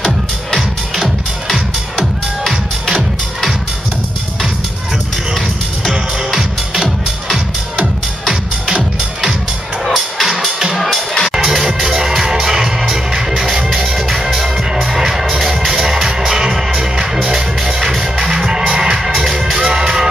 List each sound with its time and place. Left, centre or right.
0.6 s music: centre
5.9 s music: centre
9.8 s music: centre
10.8 s music: centre
11.3 s music: centre
16.3 s music: right
17.2 s music: centre